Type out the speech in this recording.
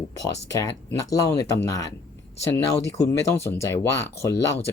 พอดแคสต์นักเล่าในตำนาน channel ที่คุณไม่ต้องสนใจว่าคนเล่าจะ